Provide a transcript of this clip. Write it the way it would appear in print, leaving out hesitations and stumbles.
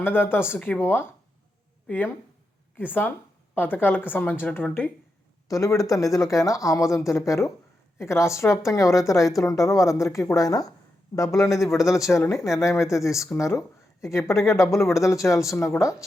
Annadata Sukhibhava, PM Kisan పథకాలకు సంబంధించినటువంటి తొలి విడత నిధులకైనా ఆమోదం తెలిపారు. ఇక రాష్ట్ర వ్యాప్తంగా ఎవరైతే రైతులు ఉంటారో వారందరికీ కూడా ఆయన డబ్బులు అనేది విడుదల చేయాలని నిర్ణయం అయితే తీసుకున్నారు. ఇక ఇప్పటికే డబ్బులు విడుదల చేయాల్సిన కూడా.